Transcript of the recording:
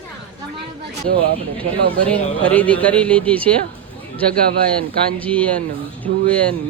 જો આપણે ઠેલો ભરીને ખરીદી કરી લીધી છે. જગાભાઈ ને કાનજી ને ધ્રુવે ને.